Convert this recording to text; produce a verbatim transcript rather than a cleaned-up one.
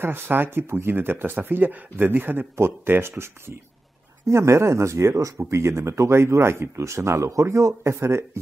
Κρασάκι που γίνεται από τα σταφύλια δεν είχανε ποτέ στους πιει. Μια μέρα ένας γέρος που πήγαινε με το γαϊδουράκι του σε ένα άλλο χωριό έφερε